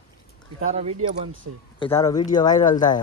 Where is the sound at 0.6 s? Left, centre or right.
Right.